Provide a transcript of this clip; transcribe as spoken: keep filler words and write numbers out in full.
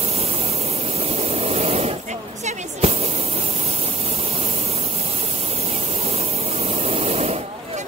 下面是。